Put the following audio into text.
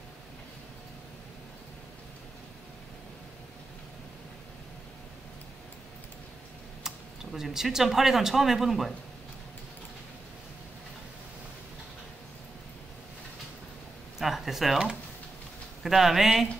저도 지금 7.8에선 처음 해보는 거예요. 아, 됐어요. 그 다음에